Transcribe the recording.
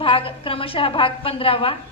क्रमशः भाग 15वा.